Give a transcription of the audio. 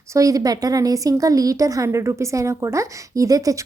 So ఇది better అనేసి ఇంకా లీటర్ 100 రూపీస్ అయినా కూడా ఇదే తెచ్చు.